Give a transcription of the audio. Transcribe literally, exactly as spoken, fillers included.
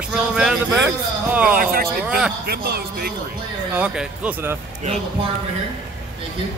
Marshmallow Man in the back? Oh, No, it's actually all right. Bim- Bimbo's Bakery. Oh, okay, close enough. Yeah. The park right here. Thank you.